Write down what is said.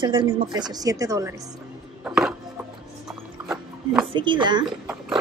Ser del mismo precio, $7. Enseguida.